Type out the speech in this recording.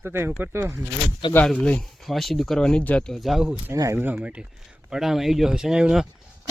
તો ત્યાં હું કરતો ને હવે તગારું લઈને વાસીદું કરવા નથી જતો, જાઉં શેના વીણવા માટે. પડામાં આવી ગયો શેના વીણવા.